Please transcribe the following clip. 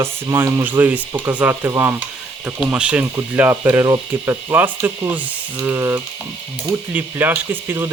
Маю можливість показати вам таку машинку для переробки петпластику з бутлі, пляшки з-під води.